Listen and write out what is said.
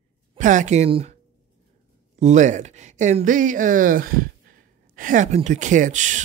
packing lead. And they happened to catch